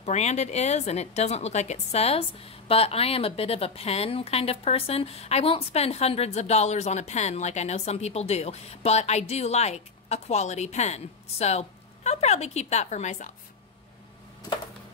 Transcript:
Brand it is, and it doesn't look like it says, but I am a bit of a pen kind of person. I won't spend hundreds of dollars on a pen like I know some people do, but I do like a quality pen. So I'll probably keep that for myself.